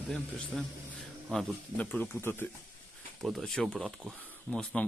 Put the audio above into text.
Йдемо, пішли. А, тут не перепутати подачу обратку. Ми в основному.